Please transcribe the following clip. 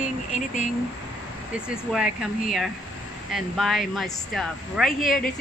Anything, this is where I come here and buy my stuff. Right here, this